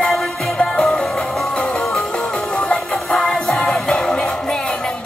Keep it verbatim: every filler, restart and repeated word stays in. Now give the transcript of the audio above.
Never give up. Like a pilot.